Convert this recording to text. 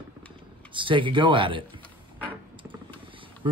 Let's take a go at it.